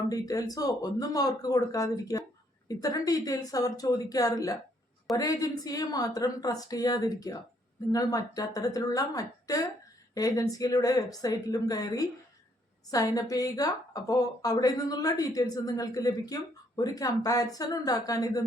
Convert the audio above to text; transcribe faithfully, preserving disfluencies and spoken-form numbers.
ഡീറ്റെയിൽസോ ഒന്നും അവർക്ക് കൊടുക്കാതിരിക്കുക. ഇത്തരം ഡീറ്റെയിൽസ് അവർ ചോദിക്കാറില്ല. ഒരു ഏജൻസിയെ മാത്രം ട്രസ്റ്റ് ചെയ്യാതിരിക്കുക. നിങ്ങൾ മറ്റത്തരത്തിലുള്ള മറ്റ് ഏജൻസികളുടെ വെബ്സൈറ്റിലും കയറി സൈനപ്പ് ചെയ്യുക. അപ്പോൾ അവിടെ നിന്നുള്ള ഡീറ്റെയിൽസ് നിങ്ങൾക്ക് ലഭിക്കും. ഒരു കമ്പാരിസൺ ഉണ്ടാക്കാൻ ഇത്.